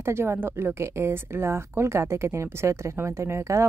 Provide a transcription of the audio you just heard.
Está llevando lo que es las Colgate, que tienen precio de $3.99 cada.